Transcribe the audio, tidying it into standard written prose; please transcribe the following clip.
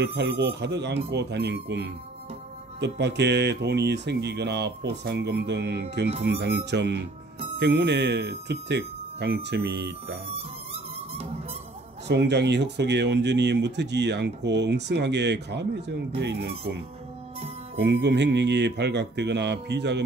팔고 가득 안고 다닌 꿈. 뜻밖의 돈이 생기거나 포상금 등 경품 당첨, 행운의 주택 당첨이 있다. 송장이 흙 속에 온전히 묻히지 않고 엉성하게 가매정되어 있는 꿈. 공금 횡령이 발각되거나 비자금.